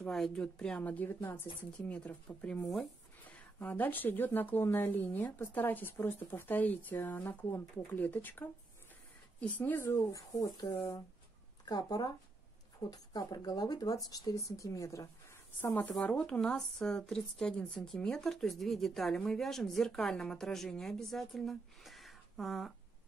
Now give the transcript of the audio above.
Шва идет прямо 19 сантиметров по прямой. А дальше идет наклонная линия. Постарайтесь просто повторить наклон по клеточкам. И снизу вход капора, вход в капор головы 24 сантиметра. Сам отворот у нас 31 сантиметр, то есть две детали мы вяжем в зеркальном отражении обязательно.